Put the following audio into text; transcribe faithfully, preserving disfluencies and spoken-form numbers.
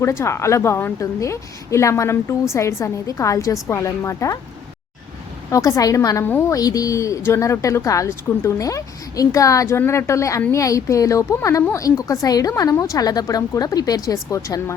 కూడా చాలా బాగుంటుంది. ఇలా మనం టూ సైడ్స్ అనేది కాల్ చేసుకోవాలన్నమాట. ఒక సైడ్ మనము ఇది జొన్న రొట్టెలు కాల్చుకుంటూనే, ఇంకా జొన్న రొట్టెలు అన్నీ అయిపోయేలోపు మనము ఇంకొక సైడ్ మనము చల్లదప్పడం కూడా ప్రిపేర్ చేసుకోవచ్చు అనమాట.